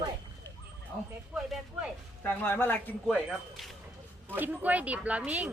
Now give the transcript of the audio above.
แบกกล้วยแบกกล้วย สั่งหน่อยมาลากินกล้วยครับ กินกล้วยดิบเหรอมิ่ง